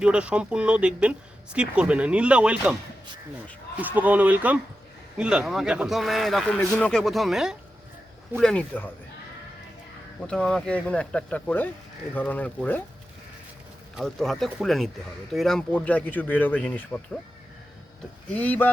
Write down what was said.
ভিডিওটা সম্পূর্ণ দেখবেন, স্কিপ করবেন না। নীলদা welcome. নমস্কার। পুষ্পকাহনে welcome. নীলদা, আমাকে প্রথমে এরকম এগুলোকে প্রথমে খুলে নিতে হবে। প্রথমে আমাকে এগুলো একটা একটা করে এই ধরনের করে আলতো হাতে খুলে নিতে হবে। তো এরকম পর্যায়ে কিছু বেরোবে জিনিসপত্র। তো এইবার।